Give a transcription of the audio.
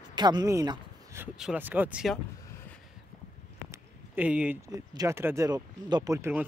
Cammina sulla Scozia e già 3-0 dopo il primo.